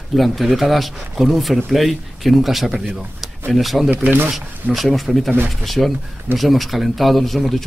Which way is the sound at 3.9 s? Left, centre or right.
Right.